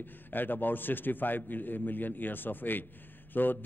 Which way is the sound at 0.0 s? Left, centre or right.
Left.